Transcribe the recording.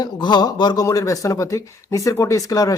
ঘ বর্গমূলের ব্যস্তানুপাতিক। নিচের কোনটি স্কেলার?